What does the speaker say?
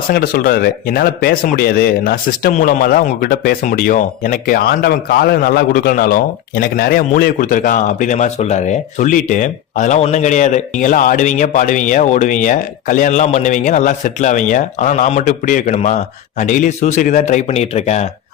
பசங்கிட்ட சொல்றாரு, என்னால பேச முடியாது, நான் சிஸ்டம் மூலமா தான் உங்ககிட்ட பேச முடியும். எனக்கு ஆண்டவன் காலை நல்லா கொடுக்கலனாலும் எனக்கு நிறைய மூளையை கொடுத்துருக்கான் அப்படிங்கிற மாதிரி சொல்றாரு. சொல்லிட்டு அதெல்லாம் ஒண்ணும் கிடையாது, நீங்க எல்லாம் ஆடுவீங்க, பாடுவீங்க, ஓடுவீங்க, கல்யாணம்லாம் பண்ணுவீங்க, நல்லா செட்டில் ஆவீங்க. ஆனா நான் மட்டும் இப்படியே இருக்கணுமா? நான் டெய்லி சூசைடு தான் ட்ரை பண்ணிட்டு இருக்கேன்.